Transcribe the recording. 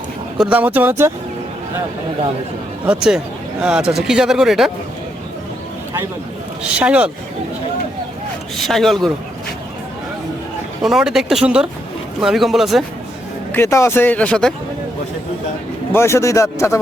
গরুর দাম হচ্ছে মনে হচ্ছে? হচ্ছে। আচ্ছা আচ্ছা, কি জাতের গরু এটা? শাহিওয়াল। শাহিওয়াল গরু মোটামুটি দেখতে সুন্দর, নাভি কম্বল আছে, ক্রেতাও আছে এটার সাথে। বয়সে দুই দাঁত। চাচা।